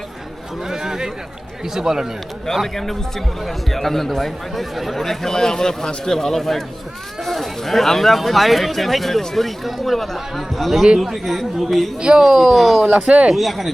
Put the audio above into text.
কিছু বলেনি। তাহলে কেমনে বুঝছেন গরু খাসি? কেমন তো ভাই? খেলায় আমরা ফার্স্টে ভালো ফাইট। আমরা ফাইট দেখি। ইয়ো লাগছে।